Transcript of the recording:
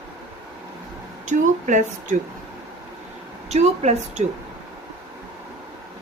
2 plus 2, 2 plus 2.